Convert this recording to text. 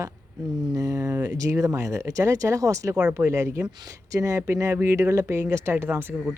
ജീവിതമായത്. ചില ചില ഹോസ്റ്റലിൽ കുഴപ്പമില്ലായിരിക്കും. പിന്നെ വീടുകളിൽ പേയിങ് ഗസ്റ്റായിട്ട് താമസിക്കുന്ന.